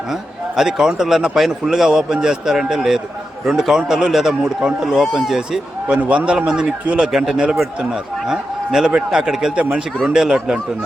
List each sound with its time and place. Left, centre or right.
0.1 s a man's voice: centre
5.9 s a man's voice: centre
9.6 s speech: centre
10.1 s a man's voice: centre